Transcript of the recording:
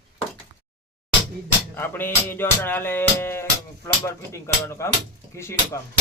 આપણી જો અટાણે હાલે પ્લમ્બર ફિટિંગ કરવાનું કામ, ખીસીનું કામ.